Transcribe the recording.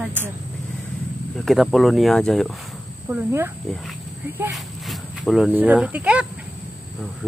Aja. Ya, kita Polonia aja yuk. Polonia? Iya. Oke. Polonia. Sudah beli tiket? Oh,